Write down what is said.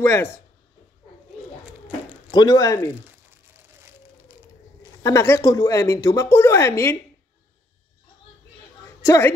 واس. قولوا امين. اما غير قولوا امين، نتوما قولوا امين. حتى واحد.